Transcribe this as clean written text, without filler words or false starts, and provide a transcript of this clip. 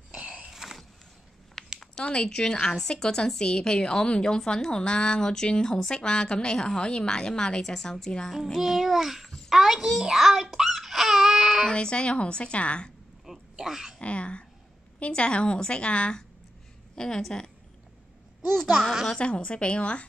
當你轉顏色嗰陣時，譬如我唔用粉紅啦，我轉紅色啦，咁你係可以抹一抹你隻手指啦，明唔明？要啊！我要我。啊，你想用紅色㗎？哎呀，邊隻係紅色啊？呢兩隻。呢個。攞隻紅色俾我啊！